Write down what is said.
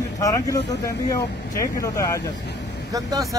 18 کلو ددھ دیندی ہے، اوہ 6 کلو تے آ جاندی۔ گندا۔